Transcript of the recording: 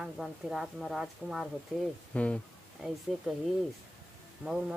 बनथे, रात म राजकुमार होथे। ऐसे कहिस। मउर।